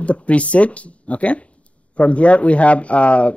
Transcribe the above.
The preset, okay, from here we have